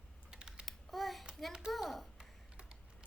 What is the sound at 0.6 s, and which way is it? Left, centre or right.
Babbling, centre.